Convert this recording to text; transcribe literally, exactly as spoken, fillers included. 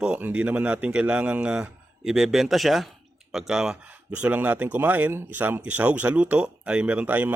Po, hindi naman natin kailangang uh, ibebenta siya. Pagka gusto lang natin kumain, isahog sa luto, ay meron tayong